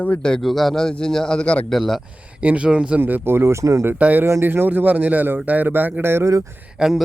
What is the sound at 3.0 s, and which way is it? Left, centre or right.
Speech, right.